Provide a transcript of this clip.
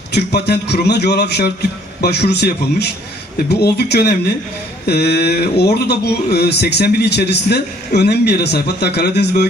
Türk Patent Kurumu'na coğrafi işaret başvurusu yapılmış. Bu oldukça önemli. Ordu da bu 81 içerisinde önemli bir yere sahip. Hatta Karadeniz bölgesi.